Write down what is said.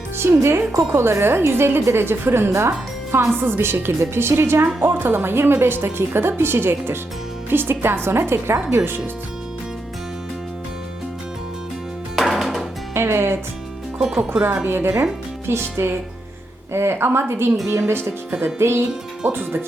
Şimdi kokoları 150 derece fırında fansız bir şekilde pişireceğim. Ortalama 25 dakikada pişecektir. Piştikten sonra tekrar görüşürüz. Evet, koko kurabiyelerim pişti. Ama dediğim gibi 25 dakikada değil, 30 dakika.